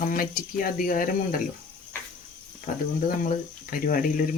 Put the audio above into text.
കമ്മിറ്റിക്ക് അധികാരമുണ്ടല്ലോ. അപ്പം അതുകൊണ്ട് നമ്മൾ പരിപാടിയിലൊരു.